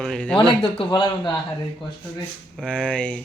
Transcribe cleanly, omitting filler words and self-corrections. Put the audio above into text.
অনেক দুঃখ বলার মতো, আহারে কষ্ট রে। ভাই।